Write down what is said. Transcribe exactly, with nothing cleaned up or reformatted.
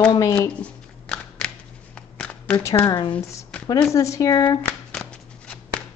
Soulmate returns. What is this here?